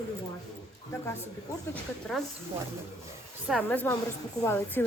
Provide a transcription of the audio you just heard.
Така собі курточка трансформер. Все, ми з вами розпакували цілий.